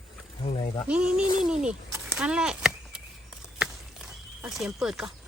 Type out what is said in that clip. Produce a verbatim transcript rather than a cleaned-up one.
ข้างในปะ นี่นี่นี่นี่นี่นี่นั่นแหละ เอาเสียมเปิดก่อน